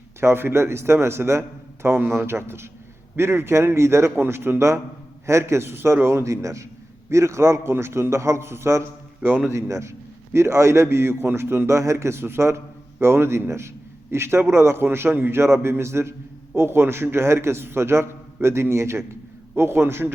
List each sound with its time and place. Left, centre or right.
0.2 s a man's voice: right